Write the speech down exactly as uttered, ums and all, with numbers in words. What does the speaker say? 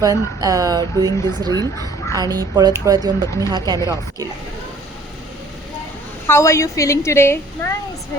Fun doing this reel आणि पळत पळत येऊन मी हा कॅमेरा ऑफ केला. How are you feeling today? Nice.